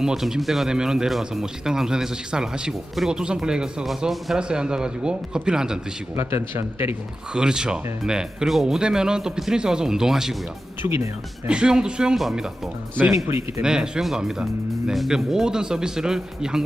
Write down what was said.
뭐 점심때가 되면은 내려가서 뭐 식당 삼선에서 식사를 하시고, 그리고 투썸 플레이스 가서 테라스에 앉아가지고 커피를 한 잔 드시고. 라떼 한 잔 때리고. 그렇죠. 네. 네. 그리고 오후 되면은 또 피트니스 가서 운동하시고요. 죽이네요. 네. 수영도 합니다 또. 아, swimming pool이 있기 때문에. 네, 수영도 합니다. 네. 그래서 모든 서비스를 이 항공.